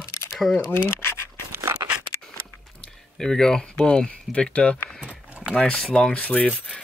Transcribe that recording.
Currently. Here we go. Boom. Victa. Nice long sleeve.